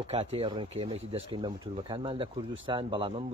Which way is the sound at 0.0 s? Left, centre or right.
Right.